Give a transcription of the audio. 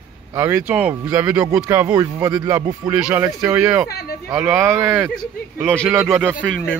Arrêtons, vous avez de gros travaux et vous vendez de la bouffe pour les gens à l'extérieur. Alors arrête. Alors j'ai le droit de filmer.